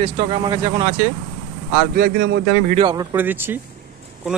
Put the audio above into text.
Stock আমার কাছে এখন আছে, আর দু একদিনের মধ্যে আমি ভিডিও আপলোড করে দিচ্ছি, কোনো।